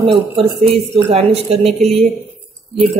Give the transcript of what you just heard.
मैं ऊपर से इसको गार्निश करने के लिए ये।